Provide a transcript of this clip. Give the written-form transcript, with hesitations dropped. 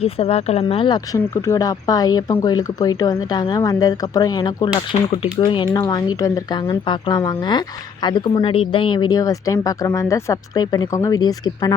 செவ்வாய்க்கிழமை லக்ஷன் குட்டியோட அப்பா ஐயப்பன் கோயிலுக்கு போயிட்டு வந்துட்டாங்க. வந்ததுக்கப்புறம் எனக்கும் லக்ஷன் குட்டிக்கும் என்ன வாங்கிட்டு வந்திருக்காங்கன்னு பார்க்கலாம் வாங்க. அதுக்கு முன்னாடி இதுதான் என் video first time பார்க்குற மாதிரி இருந்தால் சப்ஸ்கிரைப் பண்ணிக்கோங்க. வீடியோ ஸ்கிப் பண்ண.